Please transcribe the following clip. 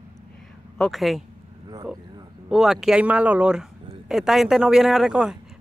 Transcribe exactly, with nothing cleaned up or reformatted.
Ok. Uh, aquí hay mal olor. Esta gente no viene a recoger.